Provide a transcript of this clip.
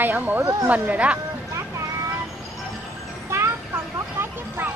Ở mũi bực mình rồi đó. Cá còn có cá chép vàng.